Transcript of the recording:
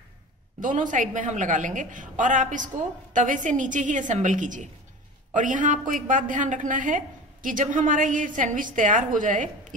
दोनों साइड में हम लगा लेंगे और आप इसको तवे से नीचे ही असेंबल कीजिए। और यहाँ आपको एक बात ध्यान रखना है कि जब हमारा ये सैंडविच तैयार हो जाए,